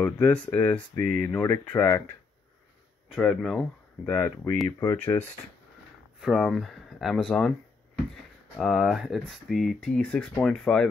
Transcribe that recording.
This is the NordicTrack treadmill that we purchased from Amazon. It's the T6.5